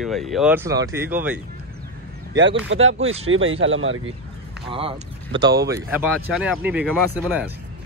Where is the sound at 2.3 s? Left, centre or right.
Right.